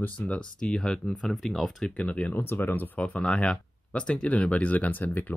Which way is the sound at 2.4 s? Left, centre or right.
Left.